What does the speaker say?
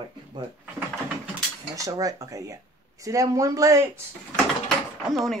But can I show right? Okay, yeah. See them wind blades? I'm the only.